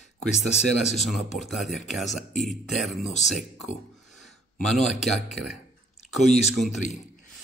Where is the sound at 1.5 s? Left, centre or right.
Centre.